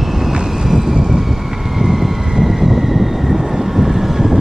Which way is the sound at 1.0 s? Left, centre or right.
Centre.